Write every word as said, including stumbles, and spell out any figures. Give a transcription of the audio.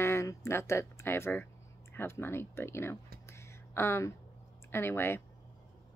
Not that I ever have money, but you know. Um, anyway.